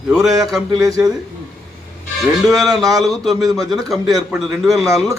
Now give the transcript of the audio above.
ఎవరయ్యా కమిటీలు వేసేది? 2004-9 మధ్యన కమిటీ ఏర్పడింది. 2004లో.